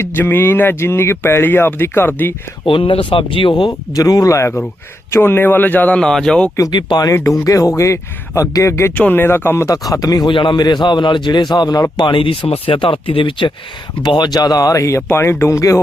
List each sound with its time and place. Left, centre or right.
0.0 s speech: left
2.6 s speech: left
5.1 s speech: left
6.0 s speech: centre
6.7 s speech: left
7.1 s speech: left
9.0 s speech: centre
9.2 s speech: left
9.6 s speech: left
10.2 s speech: left
12.0 s speech: left
14.0 s speech: left